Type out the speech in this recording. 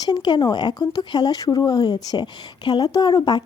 কেন? এখন তো খেলা শুরু হয়েছে, খেলা তো আরও বাকি।